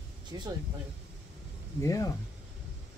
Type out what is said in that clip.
It's usually blue. Yeah.